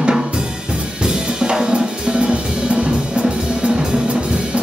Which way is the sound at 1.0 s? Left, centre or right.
Centre.